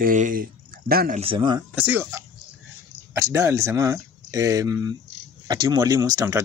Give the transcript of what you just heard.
Dan alisema, sio ati Dan alisema ati mwalimu sitamtaja.